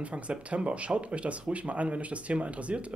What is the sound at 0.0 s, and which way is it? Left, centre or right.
Speech, right.